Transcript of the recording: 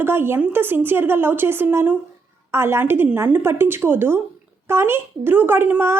ఎంత సిన్సియర్గా లవ్ చేస్తున్నాను, అలాంటిది నన్ను పట్టించుకోదు. కానీ ధ్రువ్ గాడిని.